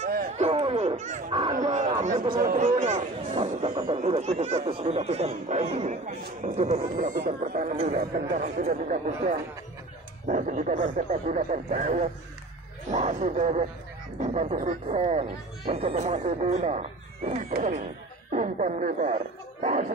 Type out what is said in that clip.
Colo ada mencoba bola. Masih tangkapan bola cukup bagus dilakukan Ready. Mencoba untuk melakukan pertahanan bola. Tendangan sudah dilakukan. Masih ditahan cepat dilakukan Dewa. Masih Dewa dibantu Hudson mencoba menguasai bola. Hudson umpan lebar. Masih.